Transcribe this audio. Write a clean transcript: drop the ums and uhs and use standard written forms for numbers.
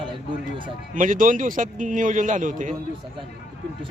2 दिवस आधी. म्हणजे 2 दिवसात नियोजन झालं होते. 2 दिवसात झाले. ते पिंटू.